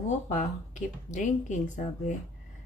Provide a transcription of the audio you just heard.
Ka, keep drinking, sabi.